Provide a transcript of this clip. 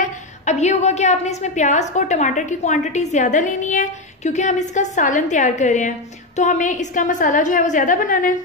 अब ये होगा कि आपने इसमें प्याज और टमाटर की क्वांटिटी ज़्यादा लेनी है, क्योंकि हम इसका सालन तैयार कर रहे हैं, तो हमें इसका मसाला जो है वो ज़्यादा बनाना है।